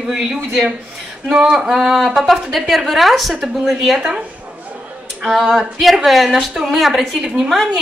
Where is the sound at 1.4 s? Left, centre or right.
Centre.